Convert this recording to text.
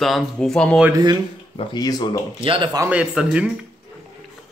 Dann, wo fahren wir heute hin? Nach Jesolo. Ja, da fahren wir jetzt dann hin.